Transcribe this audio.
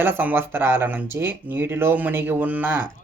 సంవత్సరాల నుంచి నీటిలో మునిగి ఉన్న.